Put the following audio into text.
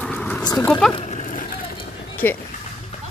C'est ton copain? Ok.